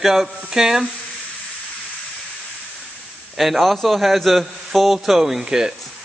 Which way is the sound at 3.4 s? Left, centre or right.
Centre.